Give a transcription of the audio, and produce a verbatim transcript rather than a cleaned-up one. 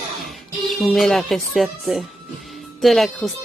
Je vous mets la recette de la croustille.